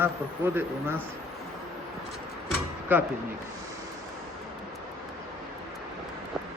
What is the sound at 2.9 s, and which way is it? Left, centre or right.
Speech, centre.